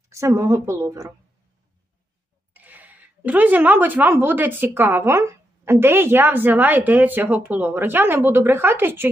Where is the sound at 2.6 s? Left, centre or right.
Right.